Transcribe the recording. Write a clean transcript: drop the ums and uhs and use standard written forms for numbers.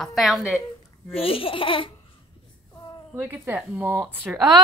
I found it. Ready? Yeah. Look at that monster.